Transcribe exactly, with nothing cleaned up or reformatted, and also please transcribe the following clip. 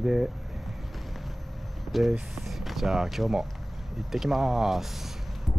でです。じゃあ今日も行ってきます。